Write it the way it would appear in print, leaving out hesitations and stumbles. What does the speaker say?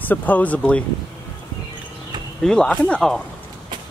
Supposedly. Are you locking that? Oh.